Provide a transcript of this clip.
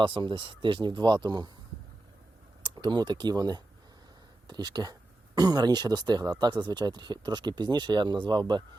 Часом десь тижнів два тому. Тому такі вони трішки раніше достигли. А так зазвичай трошки пізніше, я б назвав би.